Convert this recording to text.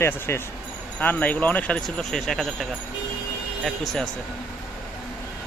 আছে, শেষ আর না, এগুলো অনেক শাড়ি ছিল, শেষ। 1000 টাকা এক পিসে আছে।